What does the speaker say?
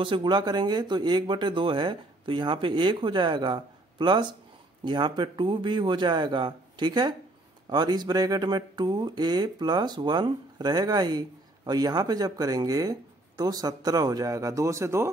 से गुणा करेंगे तो 1/2 है तो यहाँ पे 1 हो जाएगा, प्लस यहाँ पे 2b हो जाएगा, ठीक है, और इस ब्रैकेट में 2a plus 1 रहेगा ही, और यहाँ पे जब करेंगे तो 17 हो जाएगा, 2 से 2।